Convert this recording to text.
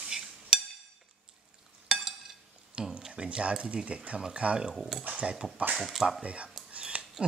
เป็นเช้าที่เด็กๆทำกับข้าวโอ้โหใจปุบปับปุบปับเลยครับ